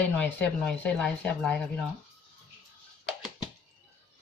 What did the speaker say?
หน่อยแซ่บหน่อย ใส่หลายแซ่บหลายค่ะพี่น้อง